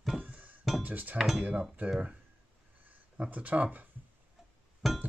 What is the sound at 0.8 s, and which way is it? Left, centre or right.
Speech, right.